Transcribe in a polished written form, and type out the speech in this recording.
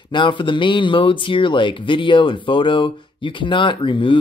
Now for the main modes here, like video and photo, you cannot remove